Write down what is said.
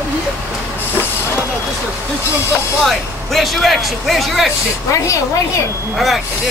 No, this room's on fire. Where's your exit? Where's your exit? Right here, right here. All right.